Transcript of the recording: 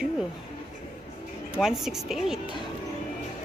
168.